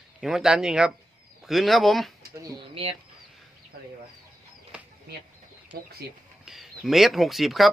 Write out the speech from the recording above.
นี่ของอาจารย์ยิ่งครับ คืนครับผม ตัวนี้เมตรเท่าไหร่วะ เมตร 60 เมตร 60ครับ